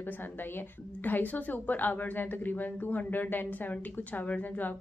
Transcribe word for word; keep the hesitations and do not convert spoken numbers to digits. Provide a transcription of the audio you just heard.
पसंद आई है। ढाई सौ से ऊपर आवर्स हैं, तकरीबन two hundred and seventy कुछ आवर्स हैं जो आप।